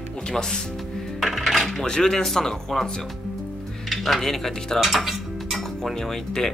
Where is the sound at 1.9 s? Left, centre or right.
Centre.